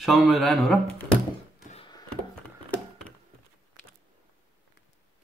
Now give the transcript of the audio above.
Schauen wir mal rein, oder?